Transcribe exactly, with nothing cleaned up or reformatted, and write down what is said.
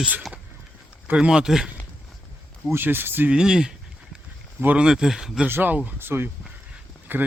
Приймати участь в цій війні, боронити державу свою.